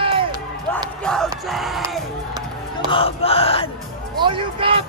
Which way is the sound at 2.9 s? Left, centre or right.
Centre.